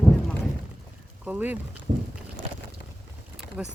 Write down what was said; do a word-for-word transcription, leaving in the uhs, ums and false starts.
Немає. Коли